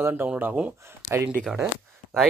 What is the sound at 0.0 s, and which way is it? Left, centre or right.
Speech, right.